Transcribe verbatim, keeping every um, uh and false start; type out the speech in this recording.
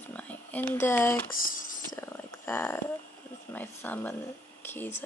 My index, so like that, with my thumb on the keys.